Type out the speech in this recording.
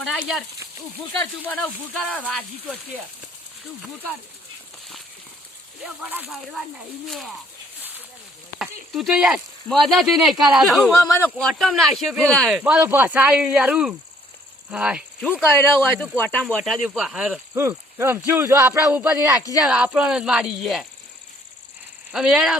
મને યાર ઊભું કર, તું મને ઊભું કર, વાજી તો છે, તું ઊભું કર. એ બડા ગૈરવા નહીં લે. તું તો યાર મદદ નહીં કરાવતો. હું અમારો કોટમ નાખ્યો પેલા. મારો ફસાયું યાર હું. હાય. શું કરી રહ્યો હોય તું? કોટામ બોટા દે પહાડ. હું રમશું તો આપણા ઉપર નાખી જાય, આપણને જ મારી ગયા. અમે યાર.